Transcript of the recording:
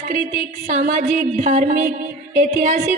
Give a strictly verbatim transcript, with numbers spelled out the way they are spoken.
सांस्कृतिक, सामाजिक, धार्मिक, ऐतिहासिक।